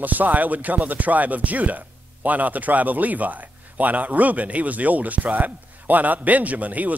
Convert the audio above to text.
Messiah would come of the tribe of Judah. Why not the tribe of Levi? Why not Reuben? He was the oldest tribe. Why not Benjamin? He was